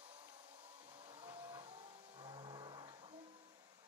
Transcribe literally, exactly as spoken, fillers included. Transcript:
(no speech)